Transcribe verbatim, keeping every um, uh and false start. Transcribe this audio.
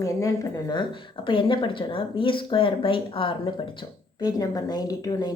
என்னன்னு பண்ணோன்னா அப்போ என்ன படித்தோன்னா V square by ஆர்னு படித்தோம் page number ninety two ninety.